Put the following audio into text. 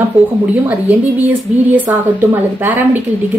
போக முடியும். அது MBBS, BDS ஆகட்டும் அல்லது பாராமெடிக்கல் டிகிரி.